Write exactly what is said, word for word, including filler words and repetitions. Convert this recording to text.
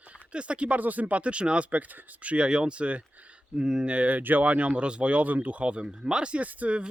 To jest taki bardzo sympatyczny aspekt sprzyjający działaniom rozwojowym, duchowym. Mars jest w